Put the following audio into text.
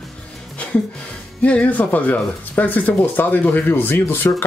E é isso, rapaziada. Espero que vocês tenham gostado aí do reviewzinho do Sr.